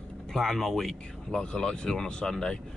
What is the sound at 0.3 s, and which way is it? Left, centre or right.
Speech, centre.